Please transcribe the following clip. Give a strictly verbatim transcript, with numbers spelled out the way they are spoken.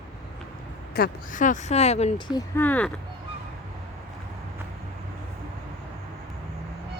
กลับเข้าค่ายวันที่ห้า